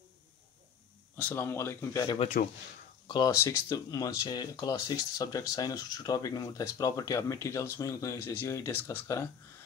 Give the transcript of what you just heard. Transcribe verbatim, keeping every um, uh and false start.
अस्सलाम वालेकुम प्यारे बच्चों, क्लास सिक्स्थ मज class sixth subject science topic निमुत us property of materials. Voonik ताम ٲسۍ أسۍ یِہوٚے ڈِسکس کران।